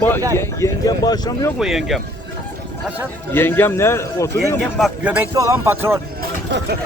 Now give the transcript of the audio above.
Yengem bu akşam yok mu yengem? Nasıl? Yengem ne oturuyor mu? Yengem bak, göbekli olan patron.